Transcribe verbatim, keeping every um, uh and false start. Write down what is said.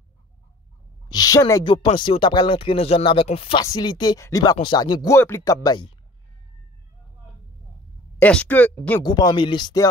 Jan nèg yo pense yo ta pral entrer dans zone avec une facilité, li pas comme ça. Gen gros réplique k'ap bay. Est-ce que gen groupe armé Lester?